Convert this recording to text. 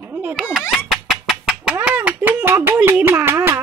Ano to? Ah, tumaboli ma.